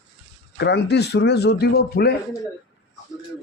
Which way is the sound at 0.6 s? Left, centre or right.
Left.